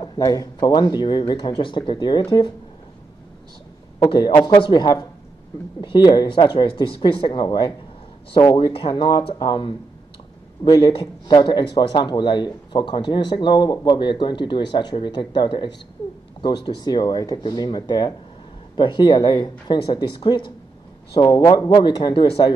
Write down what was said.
Like for 1D, we can just take the derivative. Okay, of course we have here is actually a discrete signal, right? So we cannot really take delta x, for example, like for continuous signal, what we are going to do is actually we take delta x goes to 0, right? Take the limit there. But here, like things are discrete. So what we can do is like